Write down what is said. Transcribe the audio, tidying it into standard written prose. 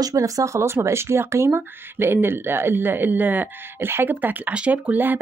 العشبه نفسها خلاص ما بقاش ليها قيمة، لأن الحاجة بتاعت الأعشاب كلها.